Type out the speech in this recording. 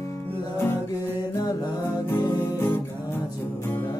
লাগে না লাগে না জোড়া।